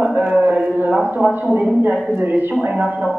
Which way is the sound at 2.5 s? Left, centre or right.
Centre.